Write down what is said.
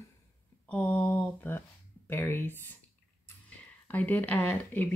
All the berries. I did add a